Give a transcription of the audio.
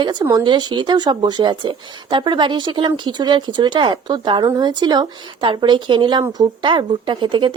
গেছে, মন্দিরের সিঁড়িতেও সব বসে আছে। তারপরে বাড়ি এসে খেলাম খিচুড়ি, আর খিচুড়িটা এত দারুণ হয়েছিল। তারপরে খেয়ে নিলাম ভুট্টা, আর ভুট্টা খেতে খেতে।